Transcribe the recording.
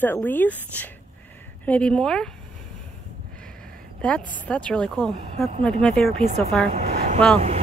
At least, maybe more. That's really cool. That might be my favorite piece so far. Well,